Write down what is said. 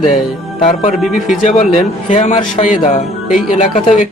দেয়। তারপর বিবি ফিজা বললেন, হে আমার সাইয়েদা, এই এলাকাতেও।